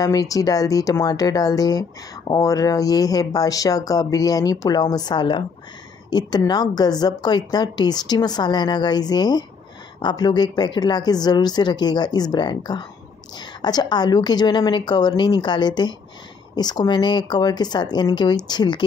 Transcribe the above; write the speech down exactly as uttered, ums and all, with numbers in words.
मिर्ची डाल दी, टमाटर डाल दिए और ये है बादशाह का बिरयानी पुलाव मसाला। इतना गज़ब का, इतना टेस्टी मसाला है ना गाइस ये, आप लोग एक पैकेट ला के ज़रूर से रखिएगा इस ब्रांड का। अच्छा, आलू के जो है ना मैंने कवर नहीं निकाले थे, इसको मैंने कवर के साथ यानी कि वही छिलके।